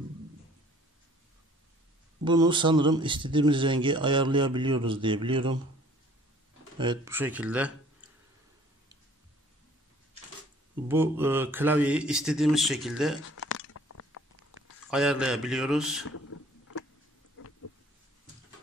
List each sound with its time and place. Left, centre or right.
2.2 s speech: centre
6.8 s speech: centre
10.9 s speech: centre
13.4 s a sound: left
14.9 s speech: centre
16.1 s a sound: left